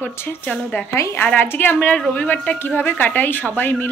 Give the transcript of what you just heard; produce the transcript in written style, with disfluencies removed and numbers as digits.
করছে, চলো দেখাই। আর আজকে আমরা রবিবারটা কিভাবে কাটাই সবাই মিলে।